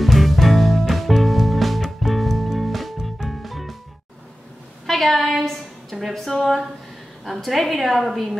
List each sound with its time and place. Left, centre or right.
0.0 s music: centre
4.8 s a woman's voice: centre